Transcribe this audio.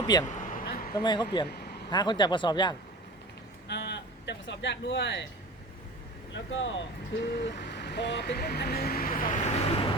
เปลี่ยน ทำไมเขาเปลี่ยน หาคนจับกระสอบยาก จับกระสอบยากด้วย แล้วก็คือพอเป็นอุ้มคันนึงกระสอบคันนึง